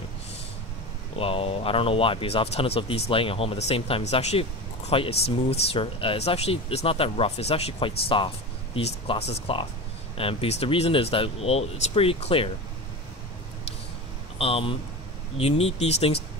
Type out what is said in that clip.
Well, I don't know why, because I have tons of these laying at home. At the same time, it's actually quite a smooth surface. It's not that rough. It's actually quite soft, these glasses cloth. And because the reason is that, well, it's pretty clear. You need these things.